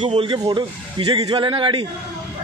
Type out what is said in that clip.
को बोल के फोटो पीछे खिंचवा लेना गाड़ी।